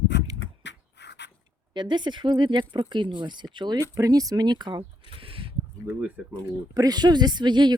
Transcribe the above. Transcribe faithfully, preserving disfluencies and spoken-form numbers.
Я десять хвилин як прокинулася. Чоловік приніс мені каву. Дивись, як на вулиці. Прийшов зі своєю.